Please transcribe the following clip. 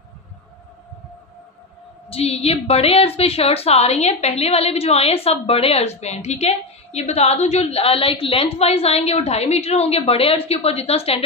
जी। ये बड़े अर्ज़ पे शर्ट्स आ रही हैं, पहले वाले भी जो आए हैं सब बड़े अर्ज़ पे हैं, ठीक है। ये बता दूं जो like length wise आएंगे वो 2.5 मीटर होंगे, बड़े अर्ज़ के ऊपर जितना स्टैंडर्ड।